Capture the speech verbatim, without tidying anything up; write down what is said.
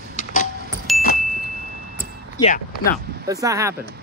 Yeah, no, that's not happening.